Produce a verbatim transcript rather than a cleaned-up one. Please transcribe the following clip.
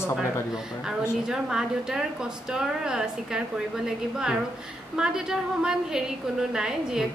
পাৰোঁ। আৰু নিজৰ মা দেউতাৰ কষ্টৰ স্বীকাৰ কৰিব লাগিব আৰু মা দেউতাৰ সমান হেৰি কোনো নাই, জীয়েক।